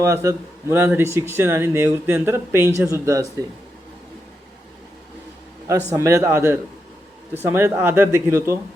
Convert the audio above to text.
असतात. मुलांसाठी शिक्षण आणि निवृत्तीनंतर पेन्शनसुद्धा असते. आज समाजात आदर, तर समाजात आदर देखील होतो.